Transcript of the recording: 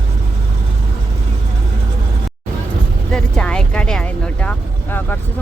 ഇതൊരു ചായക്കടയായിരുന്നു കേട്ടോ. കുറച്ച്.